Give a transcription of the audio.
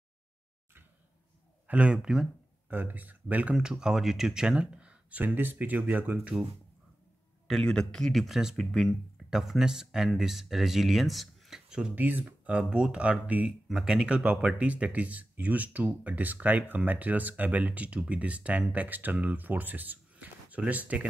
Hello everyone, welcome to our YouTube channel. So in this video we are going to tell you the key difference between toughness and this resilience. So these both are the mechanical properties that is used to describe a material's ability to withstand the external forces. So let's take an